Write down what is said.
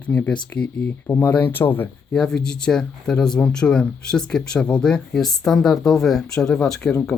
Niebieski i pomarańczowy. Ja, widzicie, teraz złączyłem wszystkie przewody. Jest standardowy przerywacz kierunkowy.